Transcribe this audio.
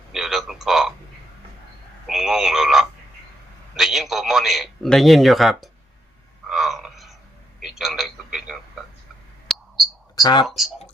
เดี๋ยวเด้อคุณพ่อ ผมงงแล้วล่ะ ได้ยินผมบ่นี่ ได้ยินอยู่ครับ อ้าว เป็นจั่งใดคือเป็นจั่งซั้น ครับ